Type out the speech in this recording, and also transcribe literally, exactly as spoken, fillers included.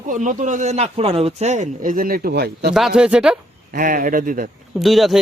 নতুন ওই যে নাক ফুড়ানো, বুঝছেন, এই জন্য একটু ভয়। দাঁত হয়েছে এটা? হ্যাঁ, এটা দুই দাঁত। দুই দাঁত হয়ে।